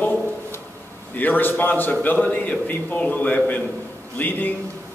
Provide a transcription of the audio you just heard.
The irresponsibility of people who have been leading.